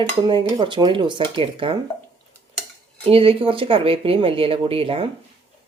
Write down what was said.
എടുക്കുന്നതെങ്കിൽ കുറച്ചും കൂടി ലൂസാക്കി എടുക്കാം. ഇനി ഇതിലേക്ക് കുറച്ച് കറിവേപ്പിലയും മല്ലിയില കൂടി ഇടാം.